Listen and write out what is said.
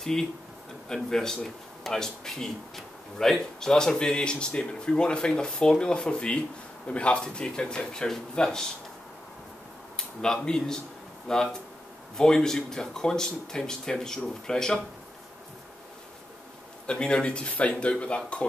T and inversely as P. Right? So that's our variation statement. If we want to find a formula for V, then we have to take into account this. And that means that volume is equal to a constant times temperature over pressure. And we now need to find out what that